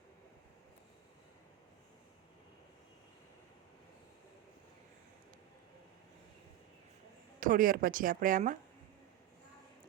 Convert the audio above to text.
થોડી વાર પછી આપણે આમાં